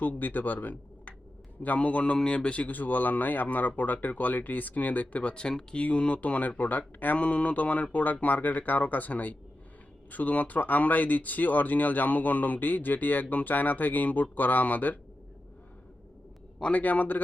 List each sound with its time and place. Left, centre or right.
0.2 s speech: left
16.7 s speech: left